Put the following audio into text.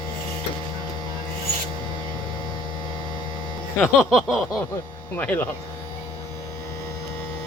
ไม่หรอก